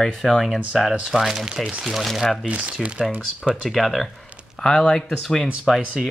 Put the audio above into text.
Very filling and satisfying and tasty when you have these two things put together. I like the sweet and spicy.